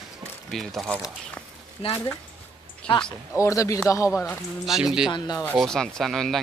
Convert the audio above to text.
Bir daha var. Nerede? Kimse. Ha, orada bir daha var anladım. Ben de Şimdi bir tane daha var. Oğuzhan sen önden.